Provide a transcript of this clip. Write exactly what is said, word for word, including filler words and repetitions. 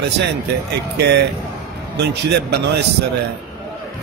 Presente e che non ci debbano essere.